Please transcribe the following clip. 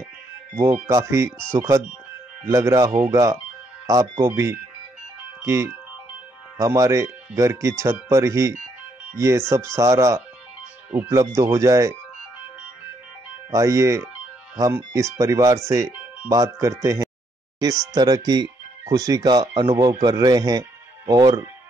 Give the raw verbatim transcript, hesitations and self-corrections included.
वो काफ़ी सुखद लग रहा होगा आपको भी कि हमारे घर की छत पर ही ये सब सारा उपलब्ध हो जाए। आइए हम इस परिवार से बात करते हैं, किस तरह की खुशी का अनुभव कर रहे हैं और।